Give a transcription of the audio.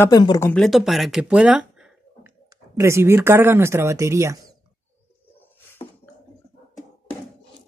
Tapen por completo para que pueda recibir carga nuestra batería.